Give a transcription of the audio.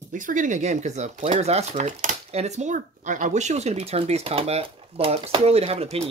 At least we're getting a game because the players asked for it. And it's more, I wish it was going to be turn-based combat, but it's too early to have an opinion.